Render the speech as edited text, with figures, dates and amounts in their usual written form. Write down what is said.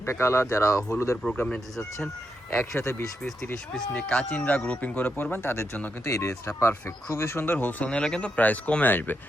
একটা কালার, যারা হলুদের প্রোগ্রাম নিতে চাচ্ছেন একসাথে 20 পিস 30 পিস নিয়ে কাচিনরা গ্রুপিং করে পরবেন, তাদের জন্য কিন্তু এই ড্রেসটা পারফেক্ট। খুবই সুন্দর, হোলসেল নিলে কিন্তু প্রাইস কমে আসবে।